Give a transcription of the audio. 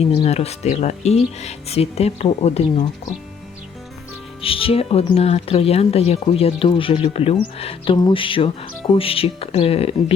Не наростила і цвіте поодиноко. Ще одна троянда, яку я дуже люблю, тому що кущик.